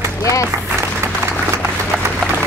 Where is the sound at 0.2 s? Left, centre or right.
Left.